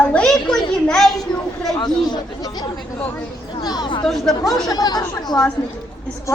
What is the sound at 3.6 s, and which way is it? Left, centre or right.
Speech, left.